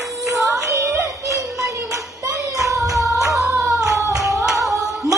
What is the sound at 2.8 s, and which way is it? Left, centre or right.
Music, centre.